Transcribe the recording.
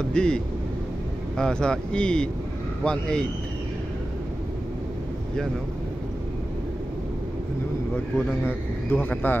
D sa E18. Yan, no. Ano, luwag po ng duha kata.